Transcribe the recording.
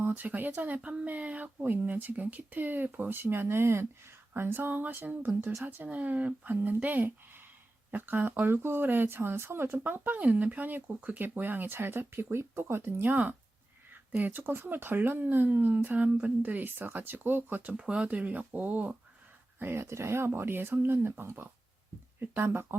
제가 예전에 판매하고 있는 지금 키트 보시면은 완성하신 분들 사진을 봤는데 약간 얼굴에 저는 솜을 좀 빵빵히 넣는 편이고 그게 모양이 잘 잡히고 이쁘거든요. 네, 조금 솜을 덜 넣는 사람분들이 있어가지고 그것 좀 보여드리려고 알려드려요. 머리에 솜 넣는 방법. 일단 막